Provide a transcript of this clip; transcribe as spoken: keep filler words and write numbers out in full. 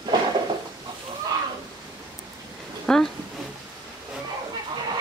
Huh?